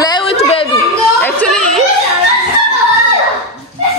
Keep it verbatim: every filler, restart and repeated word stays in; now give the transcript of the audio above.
Play with baby. Actually.